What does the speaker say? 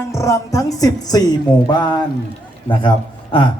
รำทั้ง 14 หมู่บ้านนะครับ